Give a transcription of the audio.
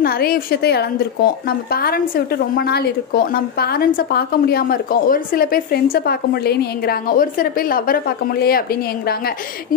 நிறைய விஷயத்த இழந்திருக்கோம். நம்ம பேரண்ட்ஸை விட்டு ரொம்ப நாள் இருக்கோம். நம்ம பேரண்ட்ஸை பார்க்க முடியாமல் இருக்கோம். ஒரு சில பேர் ஃப்ரெண்ட்ஸை பார்க்க முடியலேன்னு ஏங்குறாங்க. ஒரு சில பேர் லவ்வரை பார்க்க முடியலையே அப்படின்னு ஏங்குறாங்க.